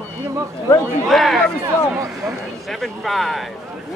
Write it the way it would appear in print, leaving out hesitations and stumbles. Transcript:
Reggie, go to the other side. 7-5.